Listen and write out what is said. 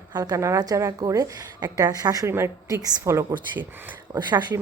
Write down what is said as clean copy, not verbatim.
হালকা নাড়াচাড়া করে একটা শাশুড়ি মায়ের ট্রিক্স ফলো করছি। শাশুড়ি।